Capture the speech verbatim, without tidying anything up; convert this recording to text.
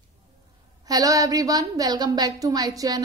Hello everyone, welcome back to my channel.